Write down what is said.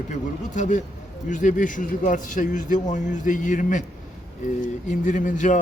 Grubu. Tabi %500'lük artışa %10, %20 indirimin.